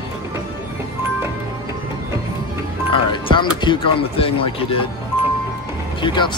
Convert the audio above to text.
All right, time to puke on the thing like you did. Puke up.